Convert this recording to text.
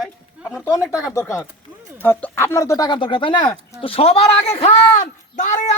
আপনার তো অনেক টাকার দরকার। হ্যাঁ, তো আপনার তো টাকার দরকার, তাই না? তো সবার আগে খান দাঁড়িয়ে।